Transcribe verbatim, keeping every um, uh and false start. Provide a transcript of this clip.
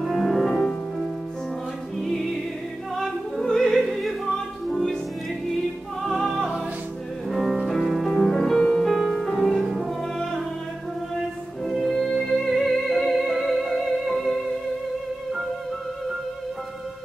Sentir l'amour devant tout ce qui passe. Le point passer.